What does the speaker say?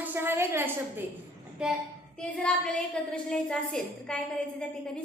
भाषा हा वेगळा शब्द आहे. ते जर आपल्याला एकत्र लिहायचं असेल तर काय करायचं त्या ठिकाणी?